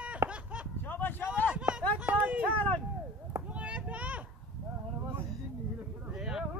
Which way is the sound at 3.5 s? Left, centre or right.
Right.